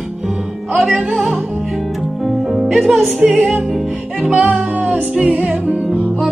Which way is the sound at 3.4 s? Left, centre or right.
Right.